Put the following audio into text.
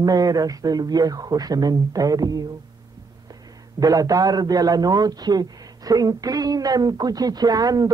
Palmeras del viejo cementerio. De la tarde a la noche se inclinan cuchicheando.